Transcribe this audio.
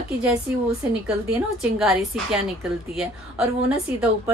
कि जैसी वो उसे निकलती है ना, वो चिंगारी सी क्या निकलती है, और वो ना सीधा ऊपर।